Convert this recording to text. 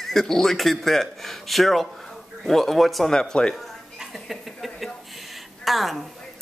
Look at that. Cheryl, what's on that plate?